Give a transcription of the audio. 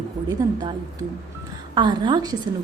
ಹೊಡೆದಂತಾಯಿತು. ಆ ರಾಕ್ಷಸನು.